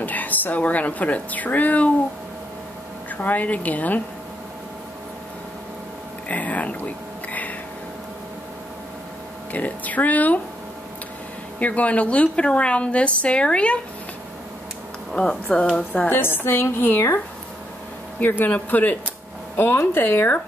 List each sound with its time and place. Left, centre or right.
0.0 s a woman's voice: left
3.1 s a woman's voice: left
6.2 s a woman's voice: left
9.5 s a woman's voice: left
11.6 s a woman's voice: left
15.1 s speech: centre
16.1 s a woman's voice: left
18.2 s a woman's voice: left
19.5 s a woman's voice: left